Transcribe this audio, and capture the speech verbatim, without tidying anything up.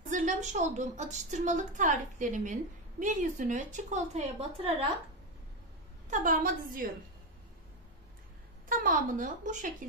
Hazırlamış olduğum atıştırmalık tariflerimin bir yüzünü çikolataya batırarak tabağıma diziyorum. Tamamını bu şekilde.